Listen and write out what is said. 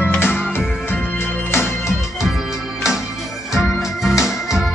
(no speech)